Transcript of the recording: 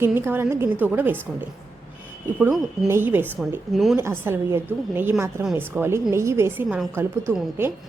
గిన్నె కావాలన్నా గిన్నెతో కూడా వేసుకోండి. ఇప్పుడు నెయ్యి వేసుకోండి. నూనె అస్సలు వేయొద్దు, నెయ్యి మాత్రమే వేసుకోవాలి. నెయ్యి వేసి మనం కలుపుతూ ఉంటే.